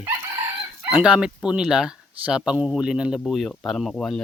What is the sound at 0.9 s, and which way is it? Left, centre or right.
Speech, centre.